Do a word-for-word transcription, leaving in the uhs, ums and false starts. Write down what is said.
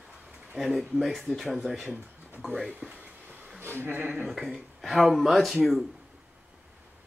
And it makes the translation great. Okay. How much you